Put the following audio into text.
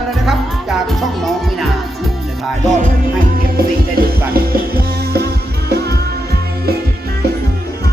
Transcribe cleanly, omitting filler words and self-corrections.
เลยนะครับ จากช่องน้องมีนาจะถ่ายทอดให้ FC ได้ดูกัน